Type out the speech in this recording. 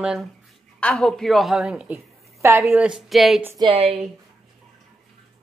I hope you're all having a fabulous day today.